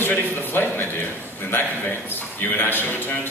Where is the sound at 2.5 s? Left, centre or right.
Left.